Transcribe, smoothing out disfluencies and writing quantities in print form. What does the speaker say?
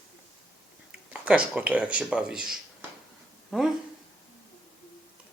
Pokaż, koto, jak się bawisz. Hmm?